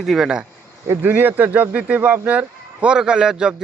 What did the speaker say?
দিবে না। এই দুনিয়াতে জব দিতে হবে আপনার, পরকালে জব।